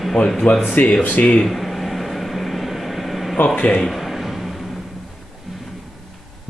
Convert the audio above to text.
Oh, il 2-0, sì. Ok.